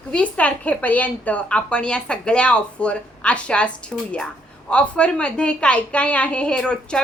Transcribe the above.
21 तारखेपर्यंत आपण या सगळ्या ऑफर अशाच ठेवूया. ऑफरमध्ये काय काय आहे हे रोजच्या.